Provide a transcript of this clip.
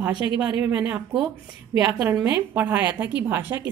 भाषा के बारे में मैंने आपको व्याकरण में पढ़ाया था कि भाषा किस